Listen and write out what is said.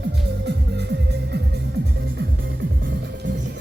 (no speech)